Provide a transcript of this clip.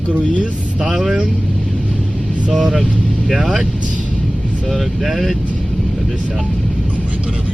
Круїз ставимо 45, 49, 50.